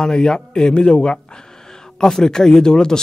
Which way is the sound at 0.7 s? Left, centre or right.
Left.